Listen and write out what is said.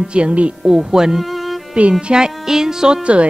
经历有份，并且𪜶所做的。